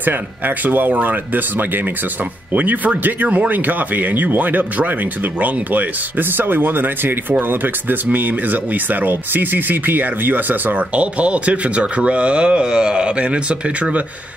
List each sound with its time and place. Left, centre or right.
0.7 s speech: right